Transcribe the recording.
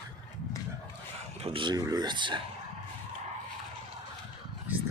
Подживлюється.